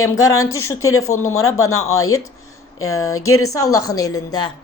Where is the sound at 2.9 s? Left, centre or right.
Centre.